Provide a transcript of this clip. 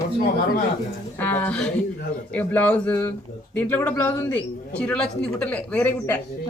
ఇక బ్లౌజ్, దీంట్లో కూడా బ్లౌజ్ ఉంది. చీరలో వచ్చింది గుట్టలే, వేరే గుట్ట.